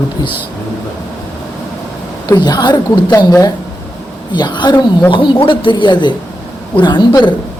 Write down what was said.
Rupees. இப்போ யார் கொடுத்தாங்க? யாரும் முகம் கூட தெரியாது. ஒரு அன்பர்.